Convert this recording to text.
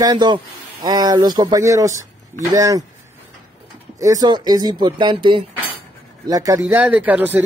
A los compañeros y vean, eso es importante, la calidad de carrocería.